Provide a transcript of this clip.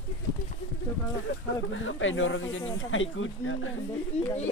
Tuh kalau gunung Pengen dorong aja nih naik kuda.